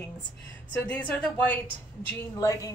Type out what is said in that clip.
So these are the white jean leggings.